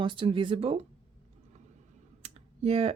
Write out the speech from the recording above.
Invisible. Yeah,